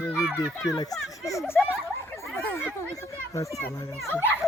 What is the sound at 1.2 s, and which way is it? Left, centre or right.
Speech, left.